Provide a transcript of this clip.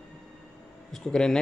इसको करें।